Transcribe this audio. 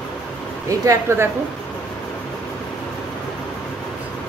এইটা একটা দেখো।